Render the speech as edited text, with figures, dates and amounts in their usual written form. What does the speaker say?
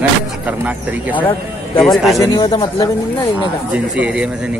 खतरनाक तरीके से। अगर डबल पैसे नहीं हुआ तो मतलब ही नहीं ना लेने का। जिनसी एरिया में से।